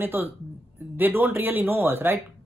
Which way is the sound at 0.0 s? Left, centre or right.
Right.